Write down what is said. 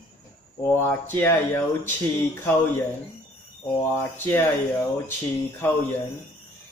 我家有七口人。我家有七口人。